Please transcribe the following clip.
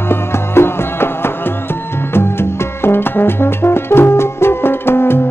(no speech)